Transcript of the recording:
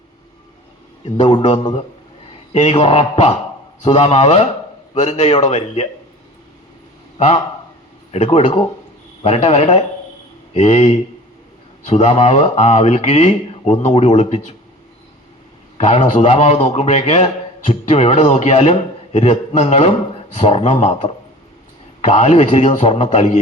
എന്താ കൊണ്ടുവന്നത്? എനിക്ക് ഉറപ്പാ സുദാമാവ് വെറും കൈയോടെ വരില്ല. ആ എടുക്കൂ എടുക്കൂ, വരട്ടെ വരട്ടെ. ഏയ്, സുദാമാവ് ആ അവിൽക്കിഴി ഒന്നുകൂടി ഒളിപ്പിച്ചു. കാരണം സുദാമാവ് നോക്കുമ്പോഴേക്ക് ചുറ്റും എവിടെ നോക്കിയാലും രത്നങ്ങളും സ്വർണം മാത്രം. കാല് വെച്ചിരിക്കുന്ന സ്വർണ്ണ തളിക.